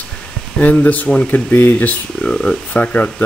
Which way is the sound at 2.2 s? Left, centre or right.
Centre.